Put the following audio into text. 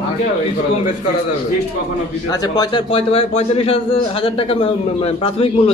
কিছু কম বেশ করা যাবে। আচ্ছা, 45,000 টাকা প্রাথমিক মূল্য।